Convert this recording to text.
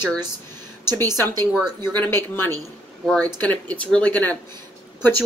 To be something where you're going to make money, where it's really going to put you